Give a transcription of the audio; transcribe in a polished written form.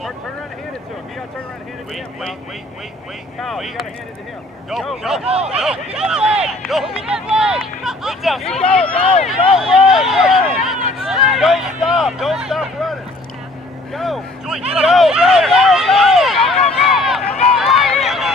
Turn around and hand it to him. You got to turn around and hand it to him. Wait, wait, wait, wait. Kyle, you got to hand it to him. Go, go, go, go. Go. Get down. Keep going, go, go, run, run. Don't stop running. Go. Julie, get up. Go, go, go, go.